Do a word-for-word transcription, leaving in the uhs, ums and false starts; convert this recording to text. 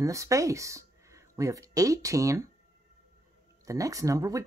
In the space, we have eighteen. The next number would